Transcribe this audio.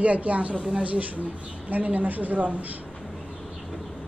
Και άνθρωποι να ζήσουμε, να μην είμαι στους δρόμους.